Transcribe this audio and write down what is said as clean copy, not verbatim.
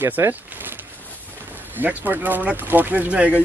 क्या sir? Next pattern हमारा cartridge में आएगा।